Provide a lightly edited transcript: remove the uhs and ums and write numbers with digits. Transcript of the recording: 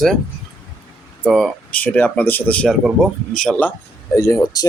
তো সেটাই আপনাদের সাথে শেয়ার করব ইনশাল্লাহ। এই যে হচ্ছে।